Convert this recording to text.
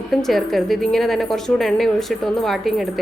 ഒട്ടും ചേർക്കരുത്. ഇതിങ്ങനെ തന്നെ കുറച്ചുകൂടെ എണ്ണ ഒഴിച്ചിട്ടൊന്ന് വാട്ടിങ്ങെടുത്ത്.